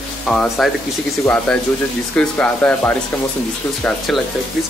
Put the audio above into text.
शायद किसी किसी को आता है, जो जो जिसको इसको आता है बारिश का मौसम, जिसको उसको अच्छा लगता है, प्लीज़।